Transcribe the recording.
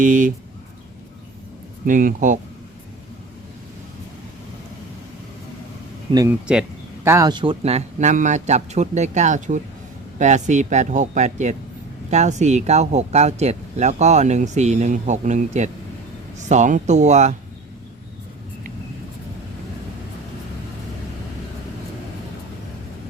16 17 9 ชุดนะนำมาจับชุดได้ 9 ชุด 8 4 8 6 8 7 9 4 9 6 9 7 แล้วก็ 1 4 1 6 1 7 2 ตัว